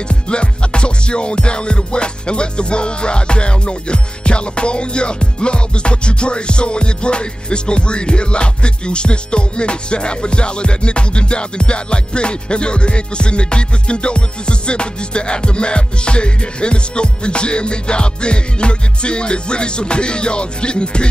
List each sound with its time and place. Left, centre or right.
0.1 s music: left